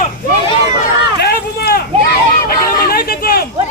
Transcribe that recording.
జై భూమా! అఖిలమ్మ నాయకత్వం.